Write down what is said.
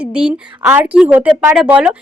দিন আর কি হতে পারে বলো?